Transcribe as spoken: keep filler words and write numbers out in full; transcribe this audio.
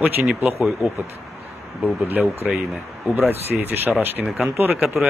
Очень неплохой опыт был бы для Украины. Убрать все эти шарашкины конторы, которые